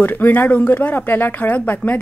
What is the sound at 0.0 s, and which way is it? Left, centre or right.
A woman's voice, left.